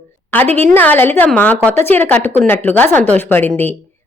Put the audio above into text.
అది విన్న లలితమ్మ కొత్త చీర కట్టుకున్నట్లుగా సంతోషపడింది.